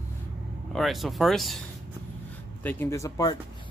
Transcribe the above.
Alright, so first, taking this apart.